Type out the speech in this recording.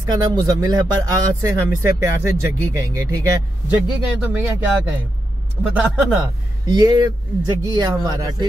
इसका नाम मुजम्मिल है, पर आज से हम इसे प्यार से जग्गी कहेंगे, ठीक है? जग्गी कहें तो मैं क्या कहें बता ना, ये जग्गी है हमारा, ठीक।